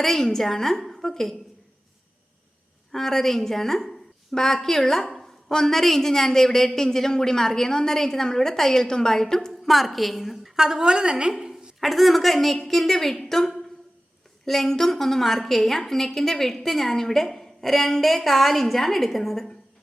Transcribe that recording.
ഇഞ്ചാണ്. ഓക്കെ, 6.5 ഇഞ്ചാണ്. ബാക്കിയുള്ള 1.5 ഇഞ്ച് ഞാൻ ഇവിടെ 8 ഇഞ്ചിലും കൂടി മാർക്ക് ചെയ്യുന്നു. 1.5 ഇഞ്ച് നമ്മളിവിടെ തയ്യൽ തുമ്പായിട്ടും മാർക്ക് ചെയ്യുന്നു. അതുപോലെ തന്നെ അടുത്ത് നമുക്ക് നെക്കിന്റെ വിഡ്ത്തും ലെങ്തും ഒന്ന് മാർക്ക് ചെയ്യാം. നെക്കിന്റെ വിഡ്ത്ത് ഞാനിവിടെ 2.25 ഇഞ്ചാണ് എടുക്കുന്നത്.